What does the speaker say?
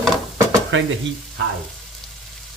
Crank the heat high.